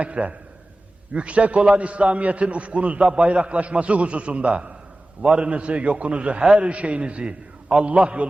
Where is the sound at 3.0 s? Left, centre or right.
Right.